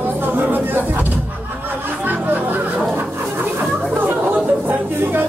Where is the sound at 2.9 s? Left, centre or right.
Right.